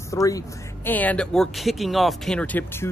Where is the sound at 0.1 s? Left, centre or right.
Centre.